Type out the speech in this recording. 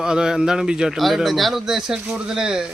അത് എന്താണ് ബിജുവേട്ടന്റെ? ഞാൻ ഉദ്ദേശിച്ച കൂടുതൽ.